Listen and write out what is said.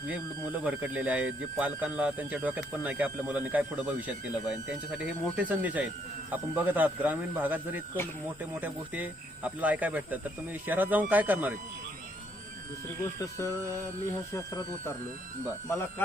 जे मुलं भरकटलेले आहेत, जे पालकांना त्यांच्या डोक्यात पण नाही की आपल्या मुलांनी काय पुढे भविष्यात केलं पाहिजे, त्यांच्यासाठी हे मोठे संदेश आहेत. आपण बघत आहात, ग्रामीण भागात जर इतकं मोठ्या मोठ्या गोष्टी आपल्याला ऐकायला भेटतात, तर तुम्ही शहरात जाऊन काय करणार आहे? दुसरी गोष्ट सर, मी ह्या क्षेत्रात उतरलो. मला.